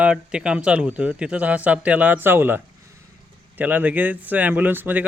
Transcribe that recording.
ते काम चालू होतं, तिथंच हा साप त्याला चावला. त्याला लगेच ॲम्ब्युलन्समध्ये.